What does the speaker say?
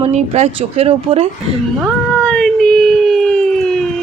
প্রায় চোখের ওপরে। মর্নিং।